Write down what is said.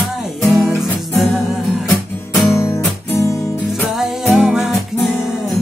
Моя звезда в твоем окне.